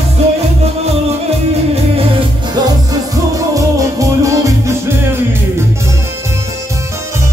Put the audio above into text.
Što jedna malo meni, da se s tobom poljubiti želi.